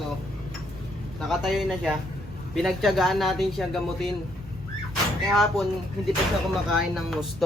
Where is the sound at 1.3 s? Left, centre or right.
Centre.